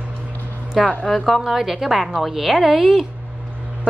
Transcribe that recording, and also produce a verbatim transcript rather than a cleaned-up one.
Trời ơi con ơi, để cái bàn ngồi vẽ đi.